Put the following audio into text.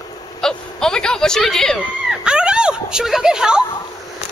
Oh my god, what should we do? I don't know! Should we go get help?